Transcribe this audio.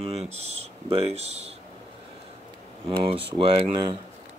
Luminance base, Moritz Wagner.